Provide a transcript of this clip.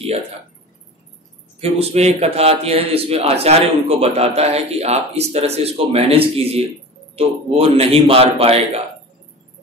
किया था। फिर उसमें एक कथा आती है जिसमें आचार्य उनको बताता है कि आप इस तरह से इसको मैनेज कीजिए तो वो नहीं मार पाएगा।